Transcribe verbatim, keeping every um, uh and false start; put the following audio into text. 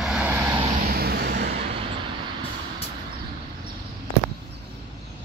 (no speech)